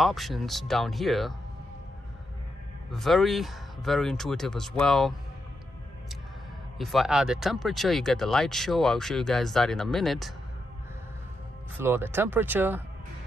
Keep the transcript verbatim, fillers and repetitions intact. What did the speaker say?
Options down here, very, very intuitive as well. If I add the temperature, you get the light show. I'll show you guys that in a minute. Floor the temperature.